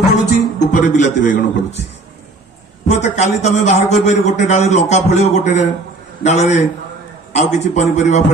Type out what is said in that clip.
ଫଳୁଛି, ଉପରେ ବିଲାତି ବାଇଗଣ ଫଳୁଛି। ହୁଏତ କାଲି ତମେ ବାହାର କରିପାରିବ, ଗୋଟେ ଡାଳରେ ଲଙ୍କା ଫଳିବ, ଗୋଟେ ଡାଳରେ ଆଉ କିଛି ପନିପରିବା।